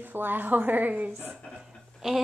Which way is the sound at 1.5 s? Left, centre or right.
Centre.